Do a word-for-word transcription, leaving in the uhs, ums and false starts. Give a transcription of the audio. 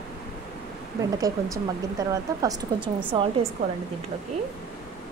బెండకాయ కొంచెం మగ్గిన తర్వాత ఫస్ట్ కొంచెం సాల్ట్ వేసుకోవాలండి దీంట్లోకి.